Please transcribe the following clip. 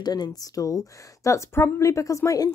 And install. That's probably because my